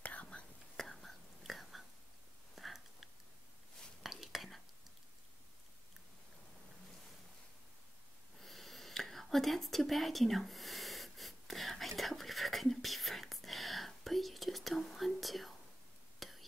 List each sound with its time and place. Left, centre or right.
0.0 s whispering: left
0.7 s whispering: centre
2.5 s a sound: centre
4.0 s whispering: centre
8.4 s a sound: centre
16.2 s whispering: centre